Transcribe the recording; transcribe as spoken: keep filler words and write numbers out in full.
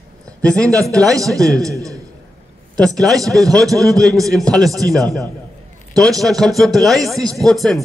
Wir sehen das gleiche Bild. Das gleiche Bild heute übrigens in Palästina. Deutschland kommt für dreißig Prozent.